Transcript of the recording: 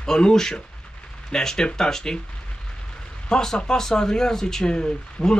În ușă. Ne aștepta, știi? Pasa, pasa, Adrian, zice, bună.